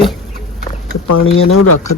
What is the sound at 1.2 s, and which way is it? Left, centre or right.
Speech, left.